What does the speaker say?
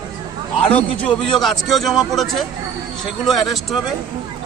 আরও কিছু অভিযোগ আজকেও জমা পড়েছে, সেগুলো অ্যারেস্ট হবে।